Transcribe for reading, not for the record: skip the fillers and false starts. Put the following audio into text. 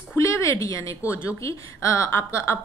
खुले हुए डीएनए को, जो कि आपका।